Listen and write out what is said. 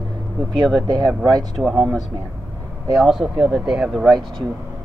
Who feel that they have rights to a homeless man. They also feel that they have the rights to